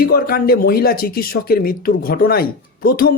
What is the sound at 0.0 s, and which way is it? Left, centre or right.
Speech, left.